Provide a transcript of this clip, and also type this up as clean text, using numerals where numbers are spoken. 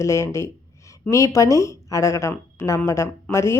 వదిలేయండి. మీ పని అడగడం, నమ్మడం మరియు.